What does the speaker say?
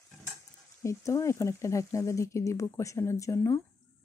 এই তো এখন একটা ঢাকনা দিয়ে ঢেকে দিব কষানোর জন্য।